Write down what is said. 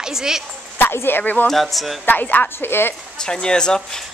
That is it. That is it, everyone. That's it. That is actually it. 10 years up.